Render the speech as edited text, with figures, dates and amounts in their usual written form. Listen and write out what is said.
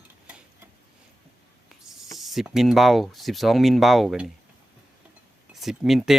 10 มิลเบา 12 มิลเบาแบบนี้ 10 มิลเต็